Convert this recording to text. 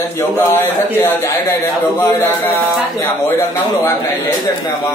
Em Dục ơi, thích chạy đây nè em Dục ơi, đang nhà muội đang nấu đồ ăn này để trên.